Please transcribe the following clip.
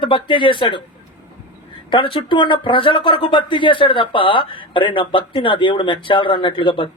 భక్తి చేశాడు. తన చుట్టూ ఉన్న ప్రజల కొరకు భక్తి చేశాడు తప్ప, అరే నా భక్తి నా దేవుడు మెచ్చాలరా అన్నట్లుగా భక్తి.